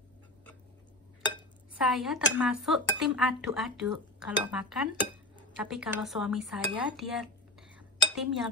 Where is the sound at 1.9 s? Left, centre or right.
Centre.